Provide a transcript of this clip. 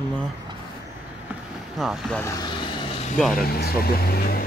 Ma. A, dobra. Biorę go sobie.